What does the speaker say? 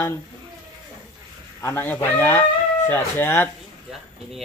Anaknya banyak, sehat-sehat. Ya, ini.